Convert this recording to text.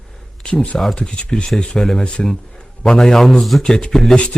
Kimse artık hiçbir şey söylemesin. Bana yalnızlık et, birleştir.